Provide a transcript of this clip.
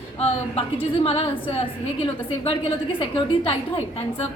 बाकीचे जे मला हे केलं होतं, सेफगार्ड केलं होतं की सेक्युरिटी टाईट राहील त्यांचं.